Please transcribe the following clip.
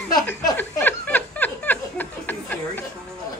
He's very tall.